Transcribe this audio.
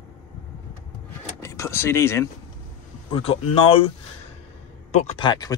You put CDs in. We've got no book pack. We're